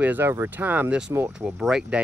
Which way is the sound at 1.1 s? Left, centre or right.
Right.